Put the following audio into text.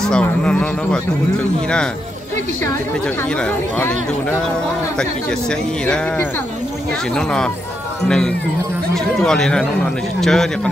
Sau nó vào tu cho y nè thì bây giờ y là có linh tu đó ta kỳ chỉ xe y đó chỉ nó nè chỉ tua lên là nó chỉ chơi thì.